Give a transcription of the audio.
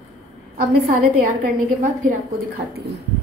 अब मैं सारे तैयार करने के बाद फिर आपको दिखाती हूँ।